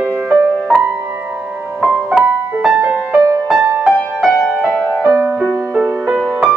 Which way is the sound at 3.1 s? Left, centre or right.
Centre.